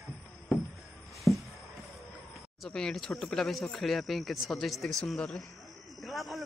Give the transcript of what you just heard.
ରଜ ପାଇଁ ଏଠି ଛୋଟ ପିଲା ପାଇଁ ସବୁ ଖେଳିବା ପାଇଁ କେତେ ସଜେଇଛି, କେତେ ସୁନ୍ଦରରେ।